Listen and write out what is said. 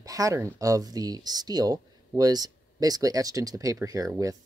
Pattern of the stele was basically etched into the paper here with